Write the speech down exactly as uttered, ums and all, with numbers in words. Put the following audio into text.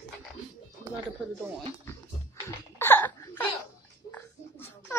I'm about to put it on.